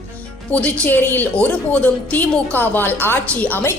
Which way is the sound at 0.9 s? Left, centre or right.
Left.